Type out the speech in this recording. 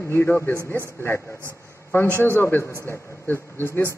Need of business letters, functions of business letter. Business.